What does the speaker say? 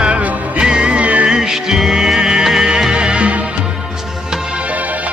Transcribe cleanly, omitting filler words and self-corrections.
İçti.